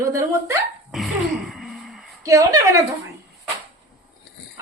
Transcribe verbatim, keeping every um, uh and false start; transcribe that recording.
রোদের মধ্যে কেউ নেবে না তোমায়।